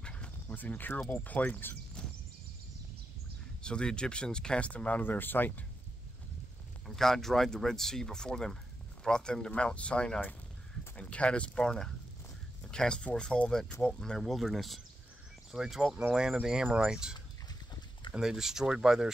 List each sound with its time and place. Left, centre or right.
0.0 s bow-wow: left
0.6 s speech: left
3.6 s speech: centre
5.0 s speech: left
7.0 s speech: centre; by 11.6 s left
11.6 s speech: centre
14.2 s speech: centre
16.0 s speech: centre